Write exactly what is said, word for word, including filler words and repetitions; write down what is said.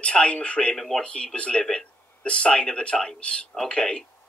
Time frame in what he was living, the sign of the times. Okay.